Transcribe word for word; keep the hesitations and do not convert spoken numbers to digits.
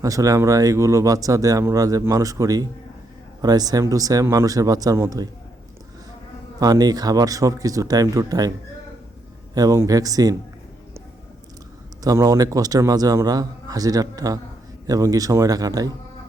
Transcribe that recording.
আসলে আমরা এগুলো বাচ্চাদের আমরা যে মানুষ করি, প্রায় same to same মানুষের বাচ্চার মতোই। পানি, খাবার সব কিছু time to time এবং ভ্যাকসিন। তো আমরা অনেক কষ্টের মাঝে আমরা হাসি ঠাট্টা এবং কি সময়টা কাটাই।